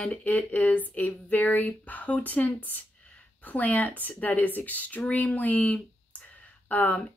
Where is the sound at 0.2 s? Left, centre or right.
Left.